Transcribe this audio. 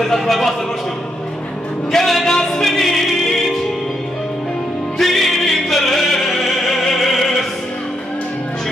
Dumneavoastră, nu știu. Că n-ați venit din interes.